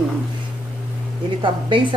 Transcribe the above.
Ele tá bem